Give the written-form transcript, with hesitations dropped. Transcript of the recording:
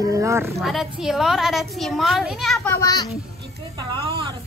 Cilor. Ada cilor, ada cimol. Ini apa, Wak? Itu telur.